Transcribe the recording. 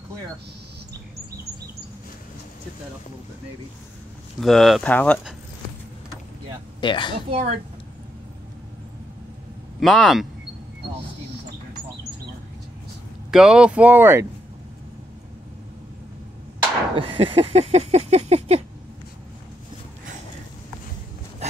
Clear. Just tip that up a little bit, maybe. The pallet? Yeah. Yeah. Go forward. Mom! Oh, Steven's up there talking to her. Jeez. Go forward.